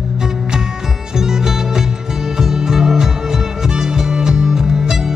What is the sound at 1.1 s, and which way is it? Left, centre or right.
Music, centre.